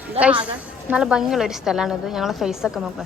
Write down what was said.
Guys, നല്ല ഭംഗിയുള്ളൊരു സ്ഥലമാണിത്. ഞങ്ങളെ ഫേസൊക്കെ നോക്കാം.